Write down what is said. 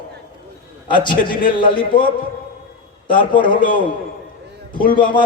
আচ্ছে দিনের লালিপপ, তারপর হলো ফুলবামা।